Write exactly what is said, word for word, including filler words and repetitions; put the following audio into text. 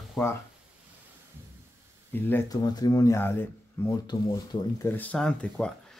Qua il letto matrimoniale, molto molto interessante. Qua.